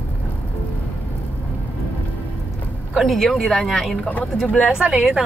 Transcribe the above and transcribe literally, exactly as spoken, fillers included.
Kok di game ditanyain, kok mau tujuh belasan ya ini tanggal.